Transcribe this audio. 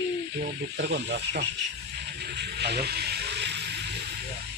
यो भीतर कौन रास्ता? आ जाओ।